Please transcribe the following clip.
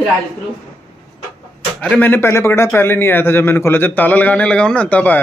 अरे मैंने पहले पकड़ा, पहले नहीं आया था जब मैंने खोला, जब ताला लगाने लगा हूँ ना तब आया।